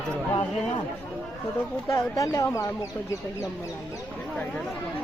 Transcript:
Photo ઉતાર લેવા મારા મોકલજે, પછી નંબર લાગે.